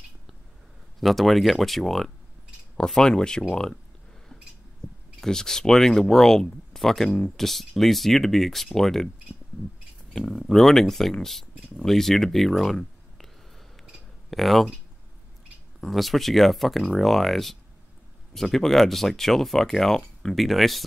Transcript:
It's not the way to get what you want or find what you want. Because exploiting the world fucking just leads you to be exploited. And ruining things leads you to be ruined. You know? That's what you gotta fucking realize. So people gotta just like chill the fuck out and be nice.